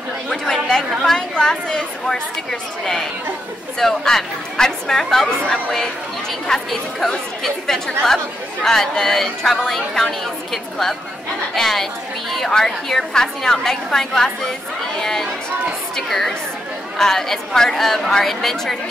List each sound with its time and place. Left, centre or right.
0.3 s chatter: centre
1.3 s a woman's voice: centre